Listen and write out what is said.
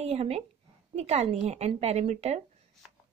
ये हमें निकालनी है, एन पैरामीटर।